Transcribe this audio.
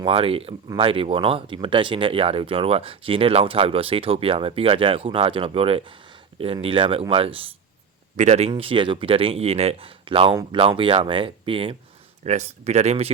မွားတွေမိုက်တွေပေါ့နော်ဒီမသန့်ရှင်းတဲ့အရာတွေကိုကျွန်တော်တို့ကရေနဲ့လောင်းချပြီးတော့ဆေးထုတ်ပြရမယ်ပြီးကြကြရင်ခုနကကျွန်တော်ပြောတဲ့နည်းလမ်းပဲဥပမာဘီတာဒင်းရှိရဆိုဘီတာဒင်းရေနဲ့လောင်းလောင်းပေးရမယ်။ပြီးရင်ဘီတာဒင်းမရှိ။